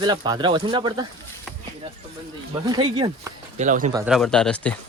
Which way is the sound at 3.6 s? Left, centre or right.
Right.